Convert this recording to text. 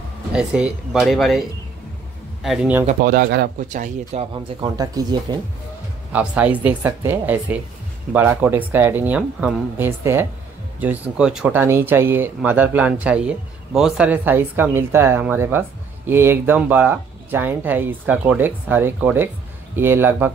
ऐसे बड़े बड़े एडेनियम का पौधा अगर आपको चाहिए तो आप हमसे कांटेक्ट कीजिए फ्रेंड। आप साइज़ देख सकते हैं, ऐसे बड़ा कोडेक्स का एडेनियम हम भेजते हैं। जो इसको छोटा नहीं चाहिए, मदर प्लांट चाहिए, बहुत सारे साइज़ का मिलता है हमारे पास। ये एकदम बड़ा जाइंट है इसका कोडेक्स, हर एक कोडेक्स ये लगभग।